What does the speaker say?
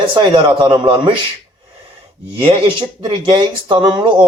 Sayılara tanımlanmış. Y eşittir gx tanımlı.